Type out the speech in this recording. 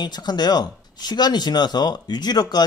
착한데요. 시간이 지나서 유지력까지.